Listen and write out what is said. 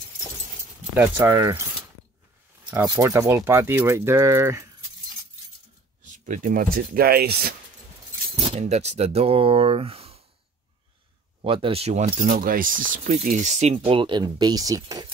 That's our portable potty right there. It's pretty much it, guys. And that's the door. What else you want to know, guys? It's pretty simple and basic.